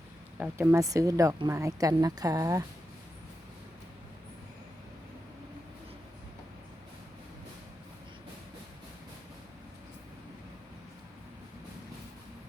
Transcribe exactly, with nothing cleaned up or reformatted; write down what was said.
เราจะมาซื้อดอกไม้กันนะคะ